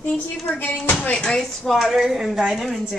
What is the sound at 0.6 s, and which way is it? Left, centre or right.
Speech, left.